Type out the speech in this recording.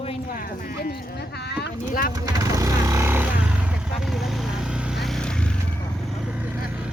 เจ๊หนิงนะคะ รับงานของฝาก จากปารีสแล้วนี่นะ